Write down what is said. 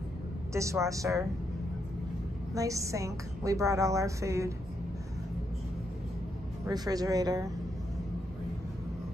Dishwasher. Nice sink. We brought all our food. Refrigerator.